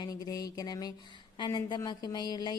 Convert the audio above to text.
അനുഗ്രഹിക്കണമേ. അനന്തമഹിമയുള്ള.